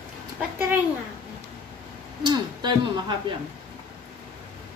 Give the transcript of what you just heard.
Patry nga ako. Try mo, masarap yan.